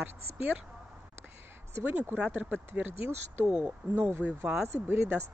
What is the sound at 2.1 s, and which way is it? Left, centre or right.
Speech, right.